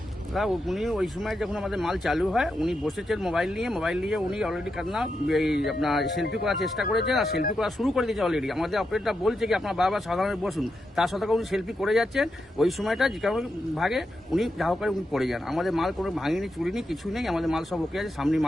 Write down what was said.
উনি ওই সময় যখন আমাদের মাল চালু হয়, উনি বসেছেন মোবাইল নিয়ে উনি অলরেডি কান্না এই আপনার সেলফি করার চেষ্টা করেছেন আর সেলফি করা শুরু করে দিয়েছেন অলরেডি। আমাদের অপারেটর বলছে কি আপনার বারবার সাধারণ বসুন, তার সাথে উনি সেলফি করে যাচ্ছেন। ওই সময়টা যে কারণে ভাগে উনি যা হোক করে উনি পড়ে যান। আমাদের মাল কোনো ভাঙিনি, চুরিনি, কিছু নেই, আমাদের মাল সব ওকে আছে, সামনে।